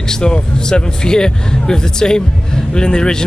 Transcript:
Sixth or seventh year with the team, within the original.